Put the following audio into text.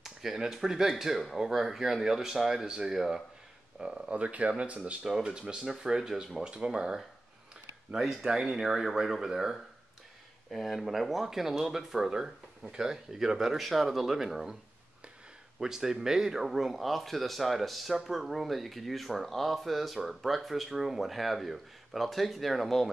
Okay, and it's pretty big too. Over here on the other side is a other cabinets and the stove. It's missing a fridge, as most of them are. Nice dining area right over there. And when I walk in a little bit further, okay, you get a better shot of the living room, which they made a room off to the side, a separate room that you could use for an office or a breakfast room, what have you. But I'll take you there in a moment.